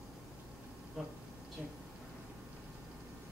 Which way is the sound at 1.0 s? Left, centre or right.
Centre.